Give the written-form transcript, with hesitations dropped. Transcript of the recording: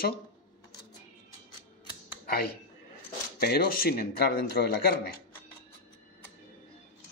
Ahí, pero sin entrar dentro de la carne.